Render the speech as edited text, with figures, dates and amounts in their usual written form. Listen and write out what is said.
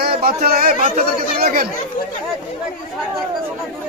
বাচ্চারা, বাচ্চাদেরকে ধরে রাখেন।